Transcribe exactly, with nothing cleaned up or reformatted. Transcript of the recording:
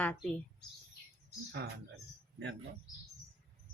ติ ผ่านเลยแม่นบ่